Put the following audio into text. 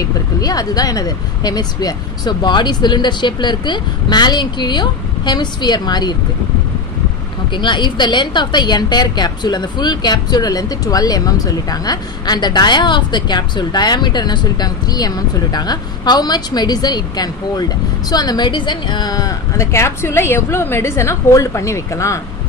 இருக்கு இல்லையா, அதுதான் என்னது? Hemisphere. So body cylinder ஷேப்ல இருக்கு, மேலேயும் கீழேயும் ஹெமிஸ்பியர் மாதிரி இருக்கு. ஓகேங்களா? If the length of the entire capsule, அந்த ஃபுல் கேப்சூலோட லென்த் 12 mm சொல்லிட்டாங்க. And the dia of the capsule, diameter என்ன சொல்லிட்டாங்க? 3 mm சொல்லிட்டாங்க. How much medicine it can hold? So அந்த மெடிசன், அந்த கேப்சூலில் எவ்வளோ மெடிசனை ஹோல்டு பண்ணி வைக்கலாம்?